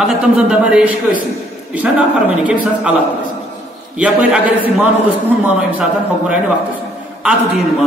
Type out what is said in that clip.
مگر تِم زن دپان ریش کٲنٛسہِ، یہِ چھنا نافرمٲنی کٔمۍ سٕنٛز؟ اللہ تعالیٰ سٕنٛز۔ یپٲرۍ اگر أسۍ یہِ مانو، أسۍ کُہُنٛد مانو اَمہِ ساتہٕ؟ حکمرانہِ وقتہٕ سُنٛد۔ اتُتھ یی نہٕ۔